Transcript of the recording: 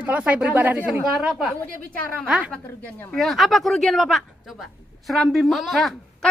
Kalau saya beribadah di sini. Negara, Pak. Tunggu dia bicara, Mas. Apa kerugiannya, Mas? Ya. Apa kerugian Bapak? Coba. Serambi Mekah.